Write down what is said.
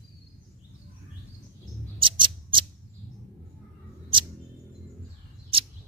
(no speech)